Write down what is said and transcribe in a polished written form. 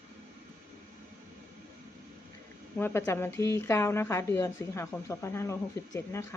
งวดประจำวันที่ 9 นะคะ เดือนสิงหาคม 2567 นะคะ